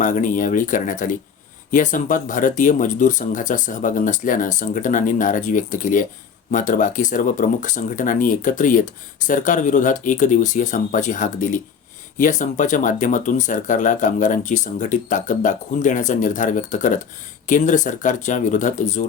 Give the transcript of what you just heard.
मागणी यावेळी करण्यात आली. या संपात भारतीय मजदूर संघाचा सहभाग नसल्यानं संघटनांनी नाराजी व्यक्त केली आहे. मात्र बाकी सर्व प्रमुख संघटनांनी एकत्र येत सरकारविरोधात एकदिवसीय संपाची हाक दिली. या संपाच्या माध्यमातून सरकारला कामगारांची संघटित ताकद दाखवून देण्याचा निर्धार व्यक्त करत केंद्र सरकारच्या विरोधात जोर.